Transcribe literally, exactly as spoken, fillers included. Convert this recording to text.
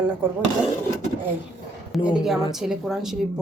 রান্না করবো। এই এদিকে আমার ছেলে কোরআন শরীফ।